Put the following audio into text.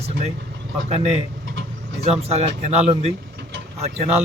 ఉన్నాయి. పక్కనే నిజాం సాగర్ కెనాల్ ఉంది. ఆ కెనాల్.